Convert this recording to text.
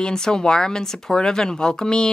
Being so warm and supportive and welcoming.